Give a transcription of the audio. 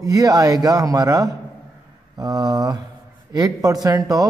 ये आएगा हमारा 8% ऑफ।